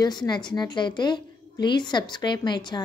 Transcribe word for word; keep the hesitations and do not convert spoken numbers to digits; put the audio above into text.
Videos నచ్చినట్లయితే please subscribe my channel.